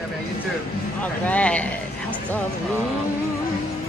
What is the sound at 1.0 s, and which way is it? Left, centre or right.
Speech, centre.